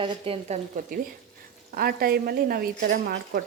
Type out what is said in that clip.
ಆಗುತ್ತೆ ಅಂತ ಅಂದ್ಕೋತೀವಿ. ಆ ಟೈಮಲ್ಲಿ ನಾವು ಈ ಥರ ಮಾಡಿಕೊಟ್ರೆ.